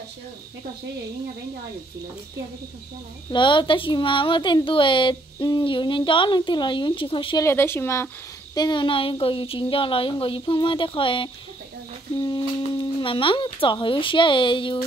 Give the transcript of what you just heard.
Mấy con xe gì nhưng nhà bên cho dù chỉ là cái kia cái con xe lấy. Lỡ ta chỉ mà tên tuổi nhiều nhân chó lên thì là dùng chỉ có xe lại ta chỉ mà tên tuổi này có dùng chính cho là dùng có dùng phong mà thế khỏi mà mang早还有些有。